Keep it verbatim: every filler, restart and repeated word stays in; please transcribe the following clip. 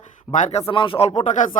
ভাইয়ের কাছে মানুষ অল্প টাকায়।